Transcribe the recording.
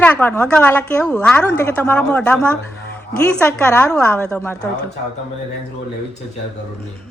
રાખવાનું હગાવાલા કેવું સારું ને કે તમારા મોઢામાં ઘી શક્કર સારું આવે તમારે તો. આવતા મને રેન્જ રોવર લેવી જ છે 4 કરોડની.